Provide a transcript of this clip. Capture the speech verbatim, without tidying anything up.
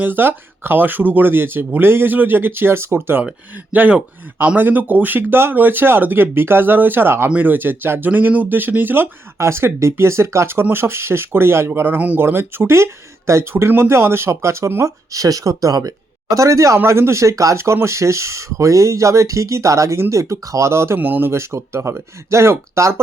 দা খাওয়া শুরু করে দিয়েছে, ভুলেই গেছিলো যে আগে চেয়ার্স করতে হবে। যাই হোক, আমরা কিন্তু কৌশিক দা রয়েছে, আর ওদিকে বিকাশ দা রয়েছে, আর আমি রয়েছে, চারজনই কিন্তু উদ্দেশ্য নিয়েছিলাম আজকে ডিপিএসের কাজকর্ম সব শেষ করেই আসবো, কারণ এখন গরমের ছুটি, তাই ছুটির মধ্যে আমাদের সব কাজকর্ম শেষ করতে হবে। যথারীতি আমরা কিন্তু সেই কাজকর্ম শেষ হয়েই যাবে ঠিকই, তার আগে কিন্তু একটু খাওয়া দাওয়াতে মনোনিবেশ করতে হবে। যাই হোক, তারপর।